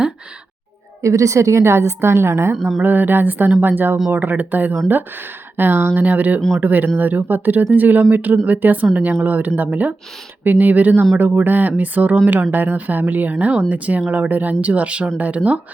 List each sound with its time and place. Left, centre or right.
1.0 s a woman's voice: right
2.6 s a sound: centre
2.8 s speech: right
6.0 s speech: right